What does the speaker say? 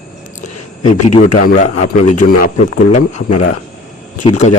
এই ভিডিওটা আমরা আপনাদের জন্য আপলোড করলাম। আপনারা চিল্কা।